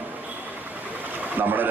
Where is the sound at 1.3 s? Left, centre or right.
Right.